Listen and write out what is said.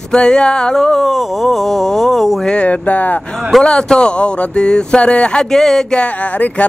Tayaalow heedha golato owradii sare xaggee gaari kara.